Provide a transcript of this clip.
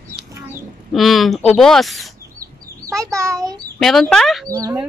Bye. Ubos. Bye-bye. Meron pa? Meron.